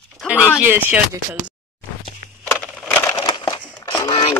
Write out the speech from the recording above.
Come on. And you just showed your toes. Come on.